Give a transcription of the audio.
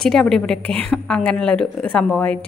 ഇച്ചിരി അവിടെ ഇവിടെയൊക്കെ അങ്ങനെയുള്ളൊരു സംഭവമായിട്ട്.